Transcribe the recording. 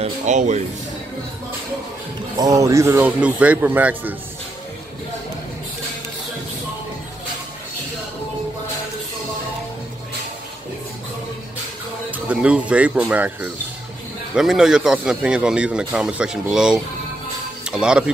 Always. Oh, these are those new VaporMaxes. The new VaporMaxes. Let me know your thoughts and opinions on these in the comment section below. A lot of people.